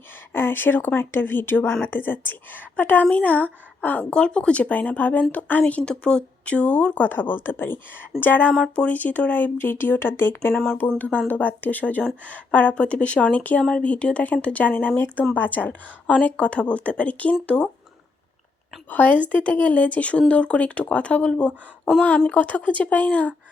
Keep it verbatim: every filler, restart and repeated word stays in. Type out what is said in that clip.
সেরকম একটা ভিডিও বানাতে যাচ্ছি। বাট আমি না গল্প খুঁজে পাই না। ভাবেন তো, আমি কিন্তু প্রচুর কথা বলতে পারি। যারা আমার পরিচিতরা এই ভিডিওটা দেখবেন, আমার বন্ধুবান্ধব, আত্মীয় স্বজন, পাড়া প্রতিবেশী অনেকেই আমার ভিডিও দেখেন, তো জানেন আমি একদম বাচাল, অনেক কথা বলতে পারি। কিন্তু ভয়েস দিতে গেলে যে সুন্দর করে একটু কথা বলবো, ওমা আমি কথা খুঁজে পাই না।